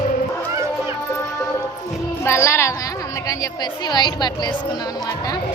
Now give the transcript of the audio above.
బల్లారాధన అందుకని చెప్పేసి వైట్ బట్టలు వేసుకున్నాం అనమాట.